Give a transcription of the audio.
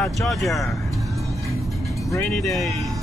Georgia, rainy day.